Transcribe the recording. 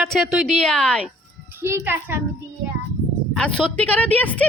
আছে, তুই দিয়ে আয়। ঠিক আছে, আমি দিয়ে আসছি। আর সত্যি করে দিয়ে আসছিস?